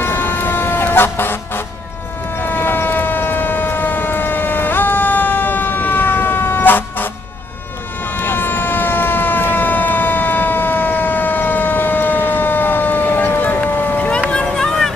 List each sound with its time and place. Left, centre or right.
0.0 s vehicle: left
2.4 s civil defense siren: left
8.2 s siren: left
14.3 s a sound: centre